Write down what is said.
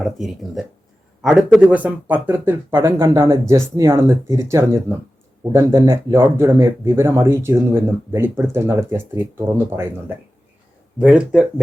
നടത്തിയിരിക്കുന്നത്. അടുത്ത ദിവസം പത്രത്തിൽ പടം കണ്ടാണ് ജസ്നയാണെന്ന് തിരിച്ചറിഞ്ഞതെന്നും ഉടൻ തന്നെ ലോഡ്ജുടമയെ വിവരമറിയിച്ചിരുന്നുവെന്നും വെളിപ്പെടുത്തൽ നടത്തിയ സ്ത്രീ തുറന്നു പറയുന്നുണ്ട്. വെളുത്ത്.